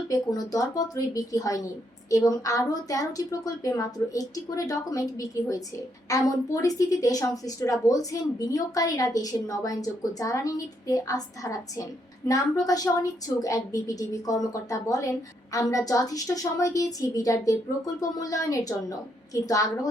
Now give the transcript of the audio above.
কোনো দরপত্রই বিক্রি হয়নি এবং আরও ১৩টি প্রকল্পে মাত্র একটি করে ডকুমেন্ট বিক্রি হয়েছে। এমন পরিস্থিতিতে সংশ্লিষ্টরা বলছেন, বিনিয়োগকারীরা দেশের নবায়নযোগ্য জ্বালানি নীতিতে আস্থা হারাচ্ছেন। নাম প্রকাশে অনিচ্ছুক এক বিপিডিবি কর্মকর্তা বলেন, আমরা যথেষ্ট সময় দিয়েছি বিডারদের প্রকল্প মূল্যায়নের জন্য, কিন্তু আগ্রহ।